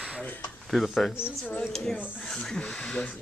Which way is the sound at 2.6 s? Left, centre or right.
Left.